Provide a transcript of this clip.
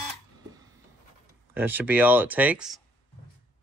That should be all it takes.